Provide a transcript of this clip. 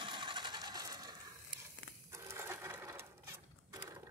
(no speech)